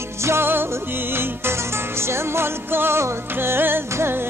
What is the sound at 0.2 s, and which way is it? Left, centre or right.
Music, right.